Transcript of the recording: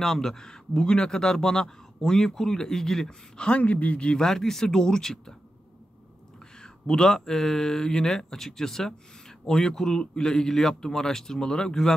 Kaynağımdı. Bugüne kadar bana Onyekuru ile ilgili hangi bilgiyi verdiyse doğru çıktı. Bu da yine açıkçası Onyekuru ile ilgili yaptığım araştırmalara güven.